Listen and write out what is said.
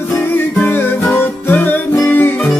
Και βοτάνι.